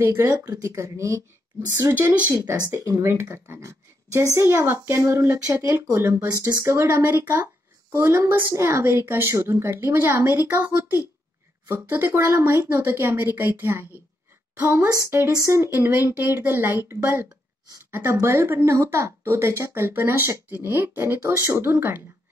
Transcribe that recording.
वेगळं कृती करणे, सृजनशीलता असते इन्व्हेंट करताना. जसे या वाक्यांवरून लक्षात येईल, Columbus discovered America. कोलंबसने अमेरिका शोधून काढली, म्हणजे अमेरिका होती, फक्त ते कोणाला माहित नव्हतं की अमेरिका इथे आहे. Thomas Edison invented the light bulb. आता बल्ब नव्हता, तो त्याच्या कल्पनाशक्तीने त्याने तो शोधून काढला.